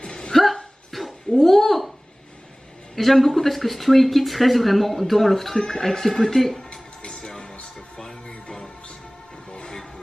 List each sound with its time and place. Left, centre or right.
0.0 s hiccup: left
0.3 s hiccup: centre
0.9 s dog: centre
1.3 s a sound: centre
3.0 s speech: centre
7.1 s music: centre
9.5 s train: left